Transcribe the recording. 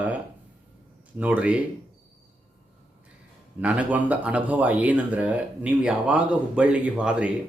ನೋಡ್ರಿ, ನನಗೊಂದು ಅನುಭವ ಏನಂದ್ರೆ, ನೀವು ಯಾವಾಗ ಹುಬ್ಬಳ್ಳಿಗೆ ಹೋದ್ರಿ.